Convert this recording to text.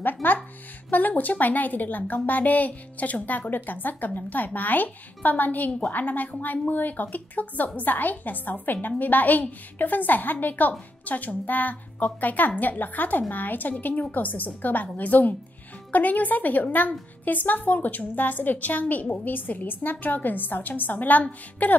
Bắt mắt. Mặt lưng của chiếc máy này thì được làm cong 3D cho chúng ta có được cảm giác cầm nắm thoải mái. Và màn hình của A5 2020 có kích thước rộng rãi là 6,53 inch, độ phân giải HD+ cho chúng ta có cái cảm nhận là khá thoải mái cho những cái nhu cầu sử dụng cơ bản của người dùng. Còn nếu như xét về hiệu năng thì smartphone của chúng ta sẽ được trang bị bộ vi xử lý Snapdragon 665 kết hợp.